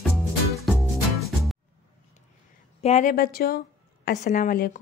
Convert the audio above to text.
प्यारे बच्चों, अस्सलाम वालेकुम।